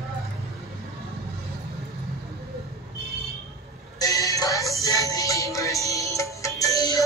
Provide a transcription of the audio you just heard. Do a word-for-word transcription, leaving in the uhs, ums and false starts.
देवस्य धीमहि।